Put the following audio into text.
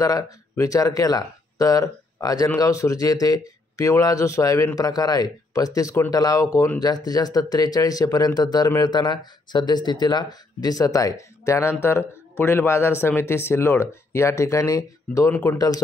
जरा विचार केला तर अंजनगाव सुर्जी येथे पिवळा जो सोयाबीन प्रकार आहे 35 क्विंटल आवक होऊन जास्तीत जास्त 4300पर्यंत दर मिळताना सद्यस्थितीला दिसत आहे. त्यानंतर पुढील बाजार समिती सिल्लोड या ठिकाणी 2 क्विंटल.